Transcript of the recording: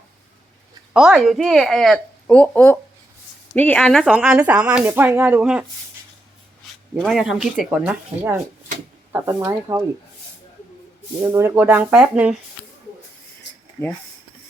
โอ้ยอยู่ที่ อุ มีกี่อันนะสองอันหรือสามอันเดี๋ยวป้าย่าดูฮะ เดี๋ยวว่าจะทำคลิปเสร็จก่อนนะเดี๋ยวย่า ตัดต้นไม้ให้เขาอีก เดี๋ยวดูในโกดังแป๊บหนึ่ง เดี๋ยว